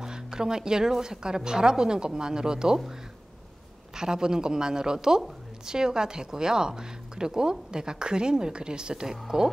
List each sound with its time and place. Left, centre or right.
0.0 s a woman's voice: centre
3.9 s a woman's voice: centre